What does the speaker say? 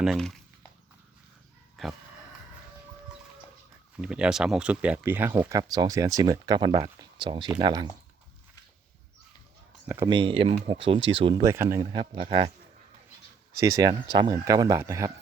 หนึ่ง ครับ นี่เป็น L 3608ปี56ครับ249,000 บาท 2 ชิ้นหน้าหลัง แล้วก็มี M 6040ด้วยคันหนึ่งนะครับ ราคา 439,000 บาทนะครับ